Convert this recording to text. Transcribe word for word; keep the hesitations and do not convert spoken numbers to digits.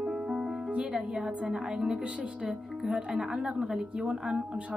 Jeder hier hat seine eigene Geschichte, gehört einer anderen Religion an und schaut.